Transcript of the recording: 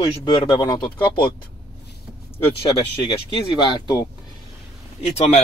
Is bőrbevonatot kapott, 5 sebességes kéziváltó. Itt van.